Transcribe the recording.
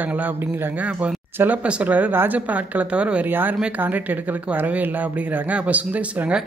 அப்படிங்கிறாங்க. அப்போ செல்லப்பா சொல்கிறாரு, ராஜப்பா ஆட்களை தவிர வேறு யாருமே கான்ட்ராக்ட் எடுக்கிறதுக்கு வரவே இல்லை அப்படிங்கிறாங்க. அப்போ சுந்தரி சொல்கிறாங்க,